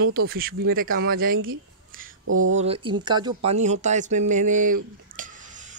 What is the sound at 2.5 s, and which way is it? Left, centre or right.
Speech, centre.